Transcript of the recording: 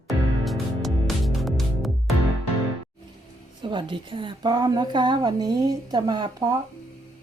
สวัสดีค่ะป้อมนะคะ วันนี้จะมาเพาะ